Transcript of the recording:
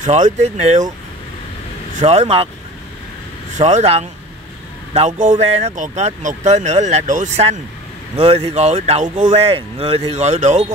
Sỏi tiết niệu, sỏi mật, sỏi thận. Đậu cô ve nó còn có một tên nữa là đỗ xanh. Người thì gọi đậu cô ve, người thì gọi đỗ cô.